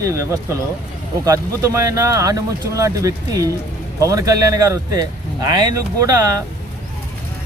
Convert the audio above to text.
వ్యవస్థలో ఒక అద్భుతమైన ఆణిముత్యం లాంటి వ్యక్తి పవన్ కళ్యాణ్ గారు వస్తే ఆయనకు కూడా.